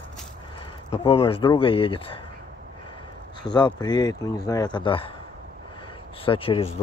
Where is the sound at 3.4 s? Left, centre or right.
Centre.